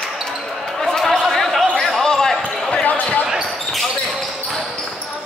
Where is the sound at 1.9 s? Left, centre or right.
Centre.